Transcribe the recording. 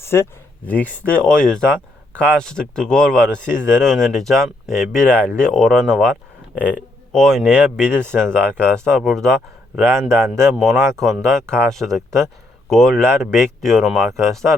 Riskli, o yüzden karşılıklı gol varı sizlere önereceğim. 1.50 oranı var. Oynayabilirsiniz arkadaşlar. Burada Rennes'den de Monaco'da karşılıklı goller bekliyorum arkadaşlar.